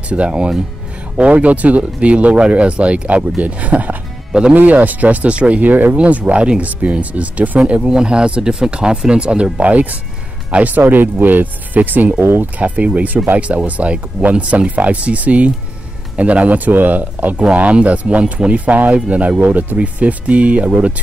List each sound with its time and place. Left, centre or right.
0.1 s speech: right
5.7 s speech: right
5.9 s speech: right
7.8 s speech: right
10.8 s speech: right
12.2 s speech: right
12.5 s speech: right
18.2 s speech: right
19.0 s speech: right
19.4 s speech: right